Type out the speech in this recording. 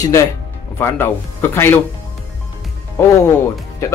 Xin đây, phán đầu cực hay luôn. Ô, trận.